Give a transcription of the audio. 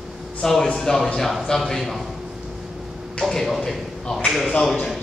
稍微知道一下，这样可以吗？OK，好，这个稍微讲一下。